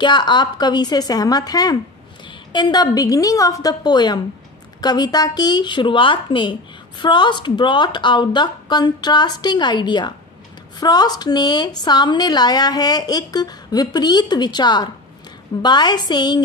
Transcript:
क्या आप कवि से सहमत हैं? In the beginning of the poem, कविता की शुरुआत में, Frost brought out the contrasting idea. Frost ने सामने लाया है एक विपरीत विचार। By saying